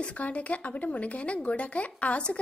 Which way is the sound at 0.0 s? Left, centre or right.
Left.